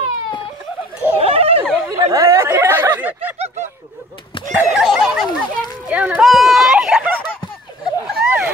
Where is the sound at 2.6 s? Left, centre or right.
Right.